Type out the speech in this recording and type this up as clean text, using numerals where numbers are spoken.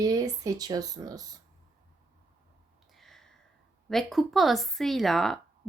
Seçiyorsunuz. Ve kupa asıyla.